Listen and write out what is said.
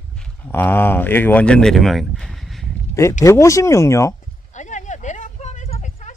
아, 여기 완전 내리막. 156요? 아니요. 내리막 포함해서.